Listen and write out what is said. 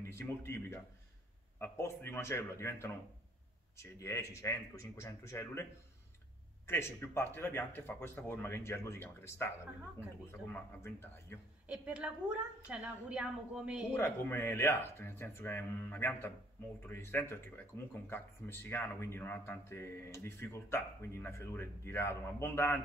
Quindi si moltiplica, al posto di una cellula diventano 10, 100, 500 cellule, cresce in più parti della pianta e fa questa forma che in gergo si chiama crestata, quindi appunto questa forma a ventaglio. E per la cura? Cioè la curiamo come... Cura come le altre, nel senso che è una pianta molto resistente perché è comunque un cactus messicano, quindi non ha tante difficoltà, quindi innaffiature di rado ma abbondanti.